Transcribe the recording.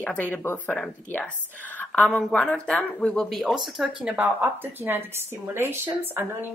Available for MdDS. Among one of them, we will be also talking about optokinetic stimulations, a